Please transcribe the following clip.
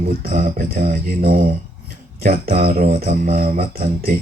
Vuḍḍhāpacāyino, cattāro dhammā vaḍḍhanti.